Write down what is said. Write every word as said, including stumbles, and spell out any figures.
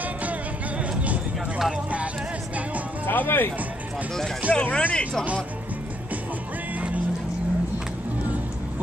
Tommy! Those guys. Yo, Ronnie! What's up, Mark?